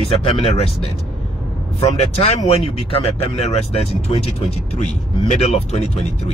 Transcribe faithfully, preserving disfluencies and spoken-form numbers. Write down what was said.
He's a permanent resident. From the time when you become a permanent resident in twenty twenty-three, middle of twenty twenty-three.